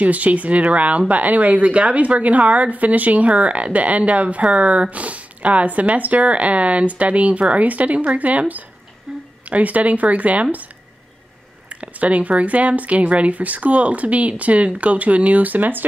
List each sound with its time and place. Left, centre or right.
0.0 s speech: right
9.1 s a sound: centre
9.5 s speech: right
11.7 s speech: right